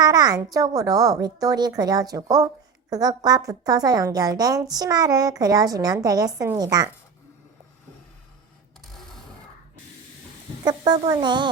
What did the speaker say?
카라 안쪽으로 윗도리 그려주고 그것과 붙어서 연결된 치마를 그려주면 되겠습니다. 끝부분에